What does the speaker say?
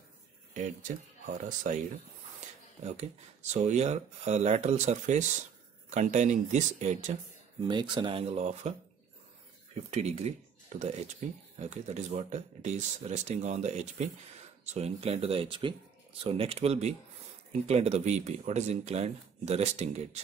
Edge or a side. Okay, so here a lateral surface containing this edge makes an angle of 50 degree to the HP. Okay, that is what it is resting on the HP. So inclined to the HP. So next will be inclined to the VP. What is inclined? The resting edge.